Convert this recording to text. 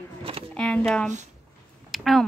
And, oh.